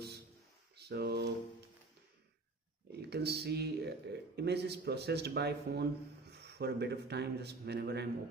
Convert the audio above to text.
So you can see image is processed by phone for a bit of time, just whenever I'm